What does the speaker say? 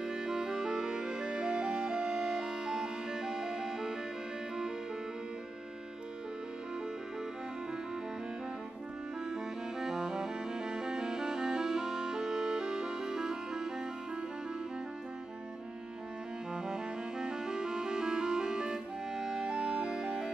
(no speech)